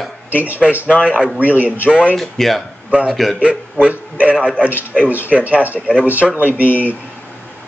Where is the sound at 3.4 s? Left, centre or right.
Right.